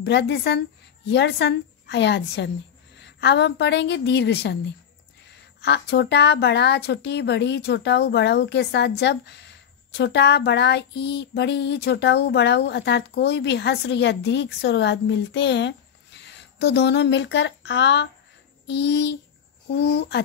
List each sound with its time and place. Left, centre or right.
0.0 s a woman's voice: left